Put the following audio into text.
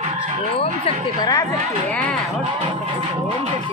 Om Sakthi Parasakthi. Om Sakthi.